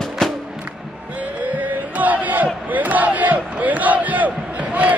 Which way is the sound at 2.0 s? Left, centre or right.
Right.